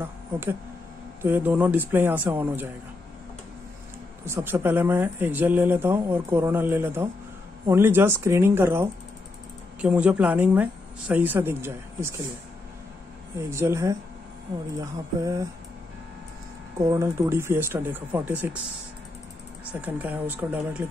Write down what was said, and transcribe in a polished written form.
Okay, तो ये दोनों डिस्प्ले यहाँ से ऑन हो जाएगा। तो सबसे पहले मैं एक्सियल ले लेता हूँ और कोरोनल ले लेता हूँ। Only just screening कर रहा हूँ कि मुझे प्लानिंग में सही से दिख जाए, इसके लिए एक्सियल है। और यहाँ पे coronal 2D fiesta देखो 46 सेकंड का है, उसको डबल क्लिक।